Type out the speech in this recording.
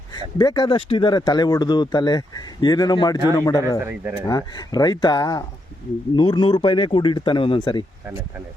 ಬೇಕಾದಷ್ಟು ಇದ್ದಾರೆ, ತಲೆ ಒಡೆದು ತಲೆ ಏನೇನೋ ಮಾಡಿ ಜೀವನ ಮಾಡೋರು. ಸರ್, ಇದ್ದಾರೆ. ರೈತ 100 100 ರೂಪಾಯಿನೇ ಕೂಡಿಡ್ತಾನೆ ಒಂದೊಂದು ಸರಿ. ತಾನೆ ತಾನೆ.